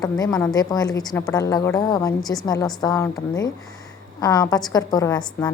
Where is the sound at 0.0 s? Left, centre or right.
Centre.